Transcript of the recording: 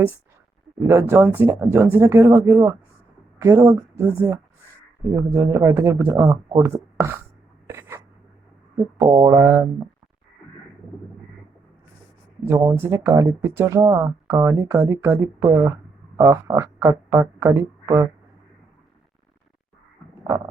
ഇല്ല, ജോൺസിനെ, ജോൺസിനെ കയറുക, കയറുക, കയറുക ജോൺസിനെ. അയ്യോ, ജോൺസിനെ കഴുത്ത് കയറിപ്പിച്ചു. ആ, കൊടുത്തു. പോടാ ജോൺസിനെ കലിപ്പിച്ചടാ. കലി കലി കലിപ്പ്. ആഹാ, കട്ട കലിപ്പ്.